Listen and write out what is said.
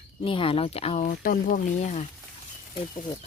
นี่ค่ะ เราจะเอาต้นพวกนี้ค่ะ ไปปลูก